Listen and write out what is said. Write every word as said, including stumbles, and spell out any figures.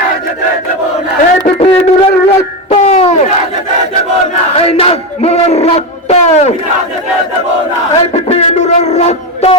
এই ভিপি নুরের রক্ত, এই নাজমুলের রক্ত, এই ভিপি নুরের রক্ত।